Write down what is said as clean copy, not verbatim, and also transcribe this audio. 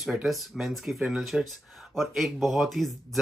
sweaters, mains की फ्लेनल shirts और एक बहुत ही